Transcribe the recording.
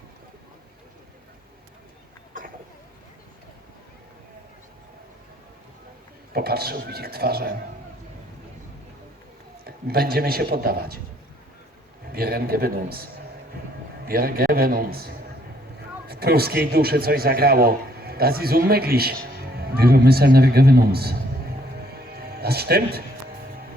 Popatrzył w ich twarze. Będziemy się poddawać. Wir ergeben uns. Wir ergeben uns. W pruskiej duszy coś zagrało. Das ist unmöglich. Wir müssen ergeben uns. Das stimmt.